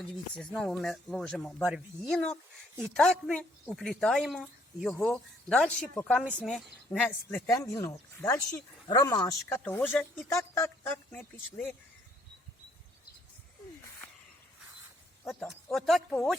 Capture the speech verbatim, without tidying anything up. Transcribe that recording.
Дивіться, знову ми ложимо барвінок і так ми уплітаємо його далі, поки ми не сплетемо вінок. Далі ромашка теж. І так, так, так ми пішли. Отак. Отак по.